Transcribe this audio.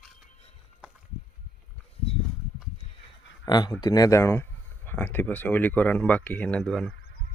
આ સુધી નેદાણું, આથી પછી ઓલી કરવાનું બાકી છે નેદવાનું.